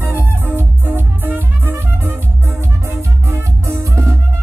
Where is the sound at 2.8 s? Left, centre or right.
Right.